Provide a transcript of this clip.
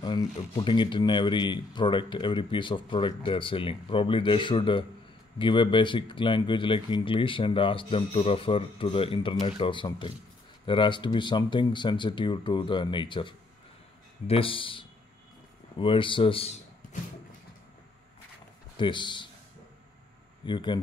And putting it in every product, every piece of product they are selling. Probably they should give a basic language like English and ask them to refer to the internet or something. There has to be something sensitive to the nature. This versus this. You can